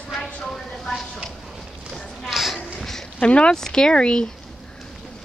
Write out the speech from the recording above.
Right shoulder, then left shoulder. Doesn't matter. I'm not scary.